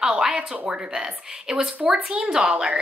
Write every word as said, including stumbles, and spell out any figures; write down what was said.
Oh, I have to order this. It was fourteen dollars.